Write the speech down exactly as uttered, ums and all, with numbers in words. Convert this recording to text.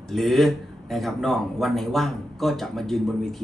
หรือนะครับน้องวันไหนว่างก็จะมายืนบนเวที